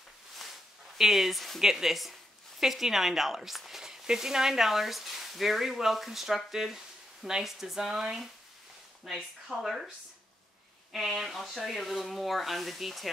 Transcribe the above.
is, get this, $59. $59, very well constructed, nice design, nice colors. And I'll show you a little more on the detail.